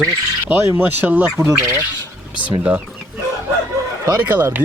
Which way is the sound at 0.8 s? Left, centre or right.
Right.